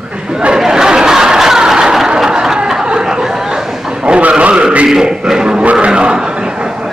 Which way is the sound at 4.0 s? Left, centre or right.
Right.